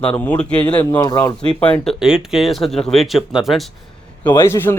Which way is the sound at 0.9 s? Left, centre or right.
Centre.